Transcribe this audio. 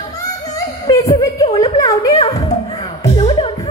มีชีวิตอยู่หรือเปล่าเนี่ย หรือว่าโดนฆ่า